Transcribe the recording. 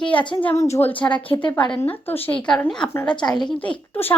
আছেন যেমন ঝোল ছাড়া খেতে পারেন না, তো সেই কারণে আপনারা চাইলে কিন্তু একটু।